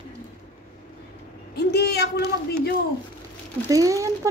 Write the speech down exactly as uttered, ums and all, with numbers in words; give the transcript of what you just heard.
Hindi, ako lang mag-video. Hindi, ano pa.